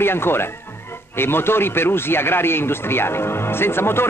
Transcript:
Ancora. E motori per usi agrari e industriali. Senza motore.